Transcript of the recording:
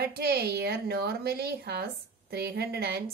But a year normally has 300.